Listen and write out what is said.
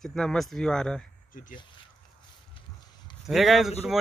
कितना मस्त व्यू आ रहा है। तो hey guys, good morning.